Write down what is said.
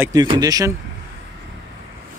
Like new condition.